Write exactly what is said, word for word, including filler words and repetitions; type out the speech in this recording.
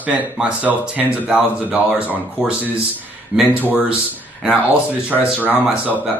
Spent myself tens of thousands of dollars on courses, mentors, and I also just try to surround myself that